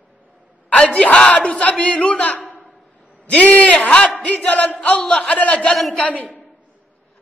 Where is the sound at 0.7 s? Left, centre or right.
Left.